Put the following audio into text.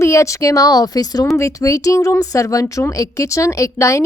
બીએચકેમાં office room with waiting room, servant room, એક kitchen, એક dining.